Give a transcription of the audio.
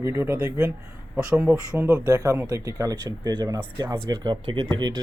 ভিডিওটা দেখবেন, অসম্ভব সুন্দর দেখার মতো একটি কালেকশন পেয়ে যাবেন আজকে আজকের ক্রাফট থেকে। এই।